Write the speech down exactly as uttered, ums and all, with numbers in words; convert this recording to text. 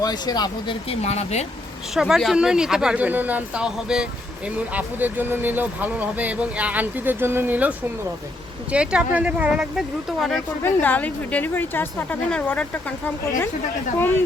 বয়সের আপুদেরকেই মানাবে। যদি আপনি সবার জন্যই নিতে পারবেন। ভাবির জন্য নেন তাও হবে, এমন আপুদের জন্য নিলেও ভালো হবে এবং আন্টিদের জন্য নিলেও সুন্দর হবে। যেটা আপনাদের ভালো লাগবে দ্রুত অর্ডার করবেন, ডেলিভারি চার্জ পাঠাবেন আর অর্ডারটা কনফার্ম করবেন। হোম।